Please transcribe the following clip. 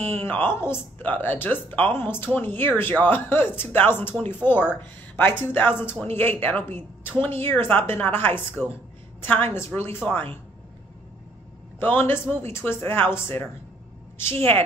Almost, just almost 20 years, y'all. 2024. By 2028, that'll be 20 years I've been out of high school. Time is really flying. But on this movie, Twisted Housesitter, she had